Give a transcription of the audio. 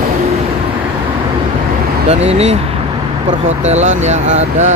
Dan ini perhotelan yang ada